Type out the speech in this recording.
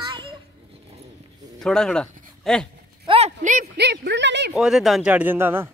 تھوڑا تھوڑا۔ اے۔ Leave, leave, Bruno, leave. اوہدے دند چڑھ جاندا نا۔